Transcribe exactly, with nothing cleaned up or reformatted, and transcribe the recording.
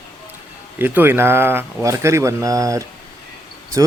येतोय ना, वारकरी बनणार.